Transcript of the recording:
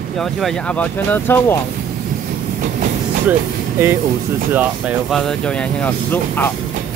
用700线阿宝圈的车往41544哦，北湖发车9年现场15号。